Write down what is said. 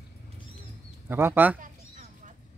Gak apa-apa.